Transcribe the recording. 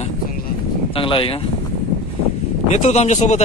चांगला आहे ना? नेतृत्व आमच्यासोबत.